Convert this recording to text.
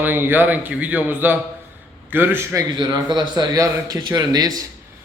Yarınki videomuzda görüşmek üzere arkadaşlar. Yarın Keçiören'deyiz.